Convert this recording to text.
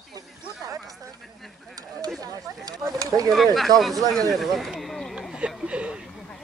Te geler, çalgıcılar geler bak.